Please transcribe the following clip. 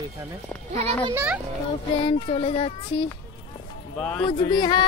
এখানে। হ্যাঁ, তো ফ্রেন্ড চলে যাচ্ছি কুচবিহার।